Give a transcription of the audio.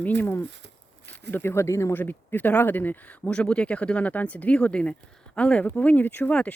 Мінімум до півгодини, може бути 1,5 години, може бути, як я ходила на танці, 2 години. Але ви повинні відчувати,